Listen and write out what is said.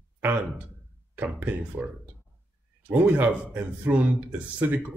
and campaign for it. When we have enthroned a civic